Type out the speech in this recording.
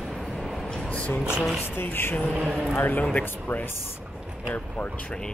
Central Station, Arlanda Express Airport train.